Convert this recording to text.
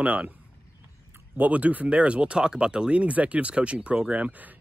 On. What we'll do from there is we'll talk about the Lean Executives Coaching Program.